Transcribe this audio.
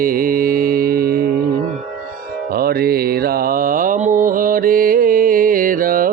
Hare Ram Hare Ram.